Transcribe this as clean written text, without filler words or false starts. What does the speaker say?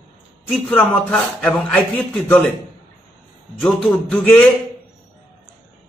Tipra Motha এবং IPFT দলের যৌথ উদ্যোগে।